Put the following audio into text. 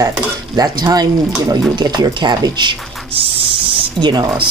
That time, you know, you get your cabbage, you know,